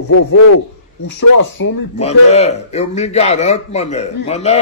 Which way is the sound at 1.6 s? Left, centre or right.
Left.